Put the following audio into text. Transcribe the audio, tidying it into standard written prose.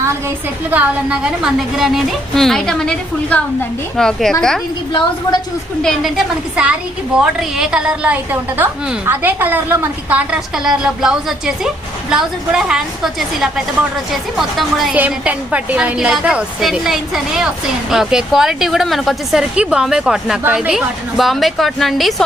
నాలుగైదు సెట్లు కావాలన్నా కానీ మన దగ్గర అనేది ఐటమ్ అనేది ఫుల్ గా ఉందండి. ఓకే అక్క. మనకి దీనికి బ్లౌజ్ కూడా చూసుకుంటే ఏంటంటే మనకి శారీకి బార్డర్ ఏ కలర్ లో అయితే ఉంటుందో అదే కలర్ లో మనకి కాంట్రాస్ట్ కలర్ లో బ్లౌజ్ వచ్చేసి, బ్లౌజ్ కూడా హ్యాండ్స్ కి వచ్చేసి ఇలా పెద్ద బార్డర్ వచ్చేసి మొత్తం కూడా సేమ్ 10 పట్టి లైన్ లో అయితే వస్తుంది. 10 లైన్స్ అనేవి వస్తాయండి. ఓకే, క్వాలిటీ కూడా మనకు వచ్చేసరికి బాంబే కాటన్ అక్క ఇది. బాంబే cotton. Bombay cotton అండి. సో.